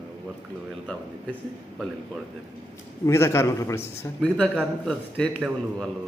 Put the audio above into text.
వర్క్లు వెళ్తామని చెప్పేసి వాళ్ళు వెళ్ళిపోవడం జరిగింది. మిగతా కార్మికుల పరిస్థితి సార్? మిగతా కార్మికులు స్టేట్ లెవెల్ వాళ్ళు.